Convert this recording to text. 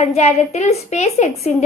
സഞ്ചാരത്തിൽ space എക്സിന്റെ